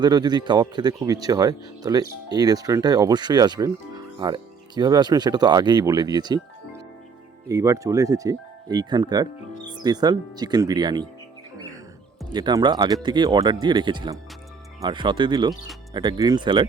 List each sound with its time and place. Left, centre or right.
0.0 s speech: centre
7.4 s speech: centre
12.3 s speech: centre